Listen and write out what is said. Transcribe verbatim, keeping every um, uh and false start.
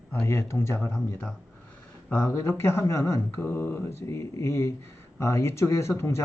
아, 예, 동작을 합니다. 아, 이렇게 하면은 그, 이, 이, 아, 이쪽에서 동작.